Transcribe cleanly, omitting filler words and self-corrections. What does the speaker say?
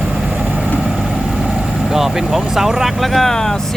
ก็เป็นของเสารักแล้วก็